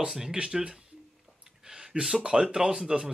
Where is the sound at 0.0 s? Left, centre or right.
Centre.